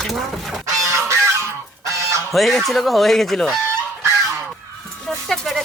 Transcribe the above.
হয়ে গেছিল গো, হয়ে গেছিল। ধরতে পেরে।